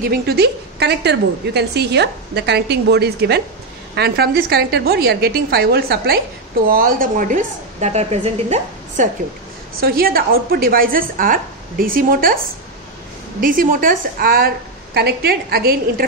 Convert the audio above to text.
Giving to the connector board. You can see here the connecting board is given, and from this connector board you are getting 5 volt supply to all the modules that are present in the circuit. So here the output devices are DC motors. DC motors are connected again.